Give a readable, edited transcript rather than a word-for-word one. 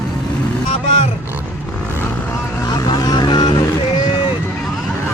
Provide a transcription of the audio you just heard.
Sabar. Sabar, sabar, oke.